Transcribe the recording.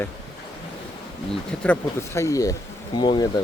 이 테트라포드 사이에 구멍에다가.